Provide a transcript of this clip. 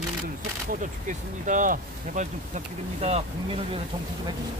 국민들 속 터져 죽겠습니다. 제발 좀 부탁드립니다. 국민을 위해서 정치 좀 해주십시오.